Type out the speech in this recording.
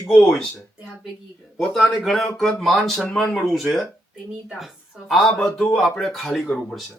Ego હોય છે. They have big egos. પોતાને ઘણા વખત માન સન્માન મળવું છે. They need that self. આ બધું આપણે ખાલી કરવું પડશે.